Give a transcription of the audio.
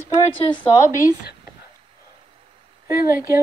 Purchase zombies. And like.